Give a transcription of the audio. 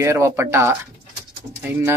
ಏರುವ ಪಟ್ಟ. ಇನ್ನು.